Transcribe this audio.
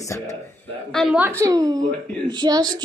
I'm watching Just.